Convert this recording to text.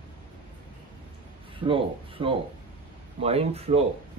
Flow, flow, mind flow.